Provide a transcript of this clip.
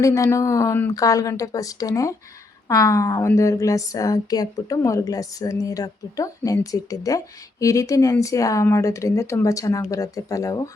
ನಾನು ಒಂದು ಕಾಲು ಗಂಟೆ ಫಸ್ಟೇ 1.5 ಗ್ಲಾಸ್ ಅಕ್ಕಿ ಹಾಕ್ಬಿಟ್ಟು 3 ಗ್ಲಾಸ್ ನೀರು ಹಾಕ್ಬಿಟ್ಟು ನೆನೆಸಿಟ್ಟಿದ್ದೆ. ಈ ರೀತಿ ನೆನೆಸಿ ಮಾಡೋದ್ರಿಂದ ತುಂಬ ಚೆನ್ನಾಗಿ ಬರುತ್ತೆ ಪಲಾವು.